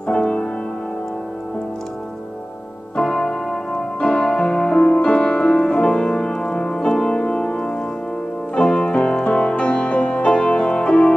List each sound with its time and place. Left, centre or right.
0.1 s music: centre
3.0 s music: centre